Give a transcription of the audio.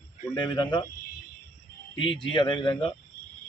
ఉండే విధంగా, టీజీ అదేవిధంగా.